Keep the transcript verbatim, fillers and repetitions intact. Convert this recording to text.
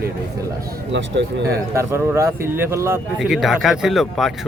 রয়েছে লাশ। লাশটা ওইখানে। হ্যাঁ, তারপর ওরা চিল্লে ফেললা। এ কি ঢাকা ছিল পাট?